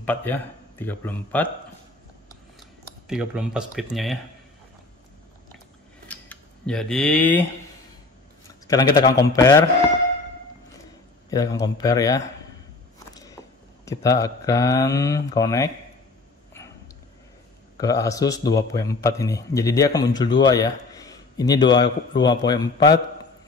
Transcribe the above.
Ya, 34 speednya ya. Jadi sekarang kita akan compare. Kita akan compare ya. Kita akan connect ke Asus 2.4 ini. Jadi dia akan muncul dua ya. Ini 2.4.